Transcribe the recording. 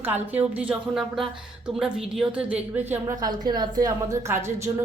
কালকে অবধি যখন তোমরা ভিডিওতে দেখবে কি আমরা কালকে রাতে আমাদের কাজের জন্য।